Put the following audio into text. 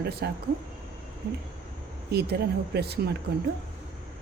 ಸಾಕು. ನೋಡಿ, ಈ ಥರ ನಾವು ಪ್ರೆಸ್ ಮಾಡಿಕೊಂಡು.